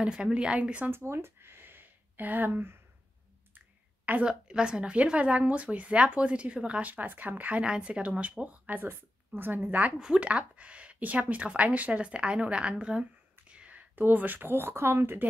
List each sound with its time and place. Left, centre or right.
0.0 s a woman's voice: centre
0.8 s a woman's voice: right
8.8 s a woman's voice: right